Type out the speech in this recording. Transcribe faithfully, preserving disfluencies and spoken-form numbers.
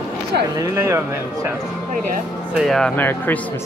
Skulle ni vilja göra mig en tjänst? Vad är det? Säga Merry Christmas.